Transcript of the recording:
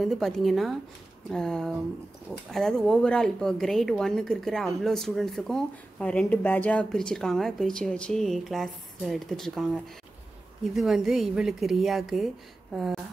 வந்து பார்த்திங்கன்னா, அதாவது ஓவரால் இப்போ கிரேட் 1க்கு இருக்கிற அவ்வளோ ஸ்டூடெண்ட்ஸுக்கும் ரெண்டு பேட்சாக பிரிச்சிருக்காங்க. பிரித்து வச்சு கிளாஸ் எடுத்துகிட்ருக்காங்க. இது வந்து இவளுக்கு ரியாக்கு.